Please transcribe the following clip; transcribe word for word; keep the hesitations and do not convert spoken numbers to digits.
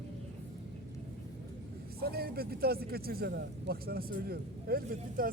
Sen elbet bir tanesini kaçıracaksın ha. Bak sana söylüyorum. Elbet bir tanesini.